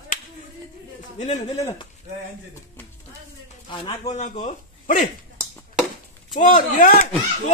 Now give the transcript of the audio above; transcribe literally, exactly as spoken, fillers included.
ನಿಲ್ಲ ನಿಲ್ಲ ನಿಲ್ಲ. ಹಾ, ನಾಲ್ಕು ಬಾಲ್ ನಾಲ್ಕು ಹೊಡಿ. ಫೋರ್.